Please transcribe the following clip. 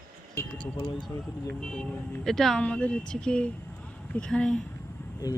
এটা আমাদের হচ্ছে কি এখানে।